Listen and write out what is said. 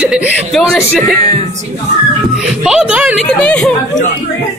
Film this shit. Hold on, nigga. Damn.